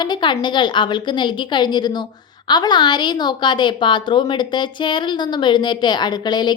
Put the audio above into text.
അവന്റെ കണ്ണുകൾ അവൾക്ക് നൽകി കഴിഞ്ഞിരുന്നു. അവൾ ആരെയും നോക്കാതെ പാത്രവും എടുത്ത് ചെയറിൽ നിന്നും എഴുന്നേറ്റ് അടുക്കളയിലേക്ക്.